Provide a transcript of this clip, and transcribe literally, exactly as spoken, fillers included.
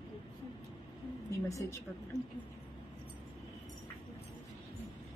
Ni message pa.